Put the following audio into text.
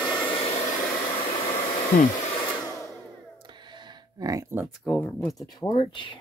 All right, let's go over with the torch.